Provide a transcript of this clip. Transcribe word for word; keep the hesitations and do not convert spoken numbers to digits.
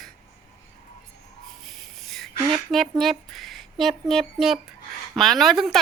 เงียบเงียบเงียบ เงียบเงียบเงียบหมาน้อยเพิ่งตัด